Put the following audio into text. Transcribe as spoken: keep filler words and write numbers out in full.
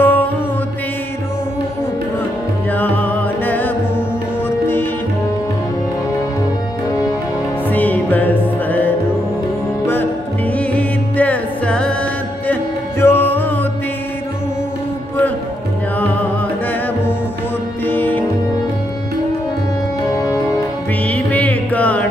ಜ್ಯೋತಿರೂಪ ಜ್ಞಾನಮೂರ್ತಿ ಶಿವಸ್ವರೂಪ ನಿತ್ಯ ಸತ್ಯ ಜ್ಯೋತಿರೂಪ ಜ್ಞಾನಮೂರ್ತಿ. ವಿವೇಕಾನಂದ.